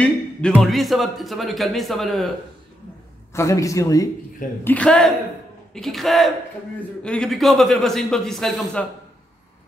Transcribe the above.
Devant lui, ça va le calmer, ça va le. Chachem, qu'est-ce qu'ils ont dit? Qui crève. Qui crève. Et qui crève. Et puis quand on va faire passer une bonne d'Israël comme ça?